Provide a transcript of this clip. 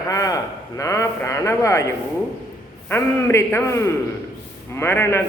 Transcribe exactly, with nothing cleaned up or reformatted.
నా ప్రాణవాయువు, అమృతం మరణ.